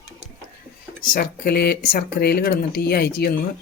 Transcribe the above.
ശർക്കരയിൽ കിടന്നിട്ട് ഈ അരി ഒന്ന്